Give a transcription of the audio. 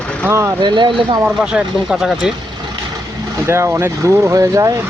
হ্যাঁ, রেলে আইলে তো আমার বাসা একদম কাছাকাছি, এটা অনেক দূর হয়ে যায়।